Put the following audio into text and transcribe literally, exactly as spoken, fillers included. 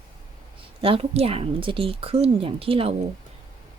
แล้วทุกอย่างมันจะดีขึ้นอย่างที่เรา